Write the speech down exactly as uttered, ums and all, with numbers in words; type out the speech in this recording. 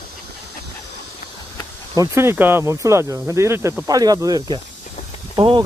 멈추니까 멈출라죠. 근데 이럴 때 또 빨리 가도 돼, 이렇게. 어.